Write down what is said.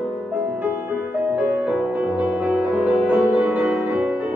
(no speech)